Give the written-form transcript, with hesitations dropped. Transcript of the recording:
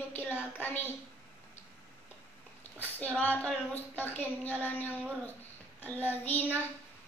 Tunjukilah kami siratal mustaqim, jalan yang lurus. Allazina.